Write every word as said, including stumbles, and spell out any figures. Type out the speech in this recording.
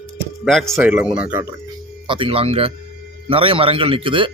Back சைடில் உங்களுக்கு நான் காட்டுறேன். பார்த்தீங்களா, அங்கே நிறைய மரங்கள் நிற்குது.